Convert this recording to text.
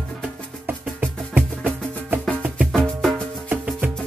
(no speech)